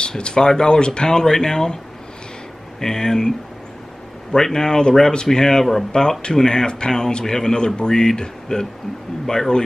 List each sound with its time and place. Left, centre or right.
0.2 s speech: centre
2.8 s speech: centre
5.9 s speech: left